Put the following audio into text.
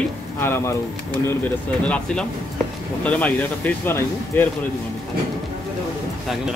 আর আমার অনিয়ন বেরেস্তা রাখছিলাম, ওটারে মাইরে একটা পেস্ট বানাইব, এরপরে দিব আমি।